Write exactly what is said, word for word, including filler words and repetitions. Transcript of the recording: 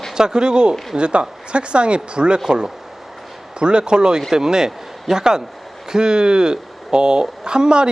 자, 그리고 이제 딱 색상이 블랙 컬러, 블랙 컬러이기 때문에 약간 그, 어, 한 마리.